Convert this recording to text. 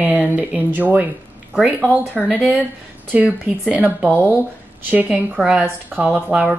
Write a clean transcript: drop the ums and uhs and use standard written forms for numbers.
And enjoy. Great alternative to pizza in a bowl, chicken crust, cauliflower.